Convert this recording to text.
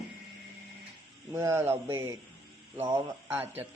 เมื่อเราเบรกล้ออาจจะ